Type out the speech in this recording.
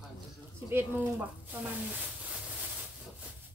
11 โมงบ่ ประมาณนี้